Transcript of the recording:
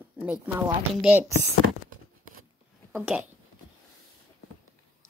Make my Walking Dead. Okay.